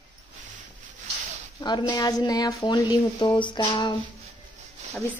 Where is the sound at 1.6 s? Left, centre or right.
Centre.